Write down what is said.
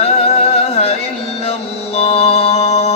إلا الله.